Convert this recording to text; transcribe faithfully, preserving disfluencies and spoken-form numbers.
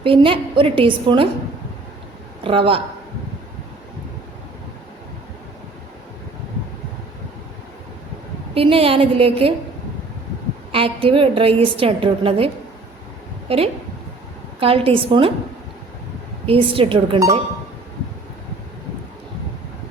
പിന്നെ ഒരു ടീസ്പൂണ് റവ. പിന്നെ ഞാനിതിലേക്ക് active dry east ഇട്ട് കൊടുക്കുന്നത്. ഒരു കാൽ ടീസ്പൂണ് ഈസ്റ്റ് ഇട്ട് കൊടുക്കുന്നുണ്ട്.